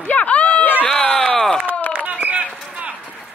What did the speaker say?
Ja! Ja!